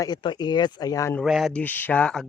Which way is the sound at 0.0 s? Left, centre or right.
Centre.